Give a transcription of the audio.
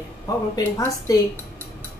เพราะมันเป็นพลาสติก